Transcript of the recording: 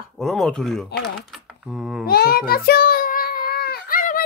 Ona mı oturuyor? Evet. Ve Çok basıyor. Araba.